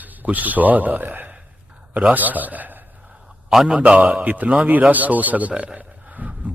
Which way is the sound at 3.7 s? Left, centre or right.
Right.